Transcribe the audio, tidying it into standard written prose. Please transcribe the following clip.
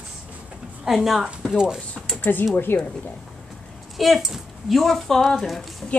And not yours, because you were here every day. If your father